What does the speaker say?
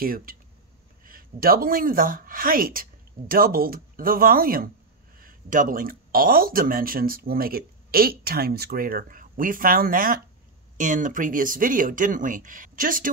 Cubed. Doubling the height doubled the volume. Doubling all dimensions will make it 8 times greater. We found that in the previous video, didn't we? Just